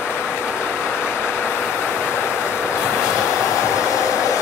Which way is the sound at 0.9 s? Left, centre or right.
Left.